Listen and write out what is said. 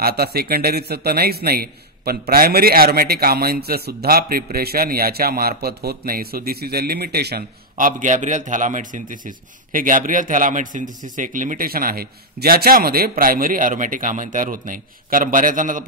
आता सेकंडरीचं तर नाहीच नाही, पण प्रायमरी ॲरोमॅटिक अमाइनचं सुद्धा प्रिपरेशन याच्या मार्फत होत नाही. So this is a limitation of Gabriel phthalimide synthesis. Hey Gabriel थॅलामाइड synthesis एक लिमिटेशन आहे, ज्याच्यामध्ये primary aromatic amine तयार होत नाही. कारण बऱ्याच जणांचा.